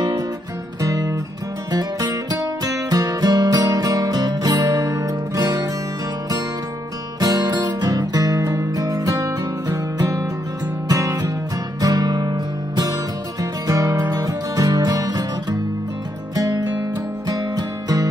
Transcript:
(no speech)